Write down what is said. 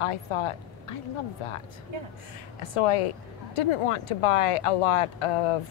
I thought, I love that. Yeah. So I didn't want to buy a lot of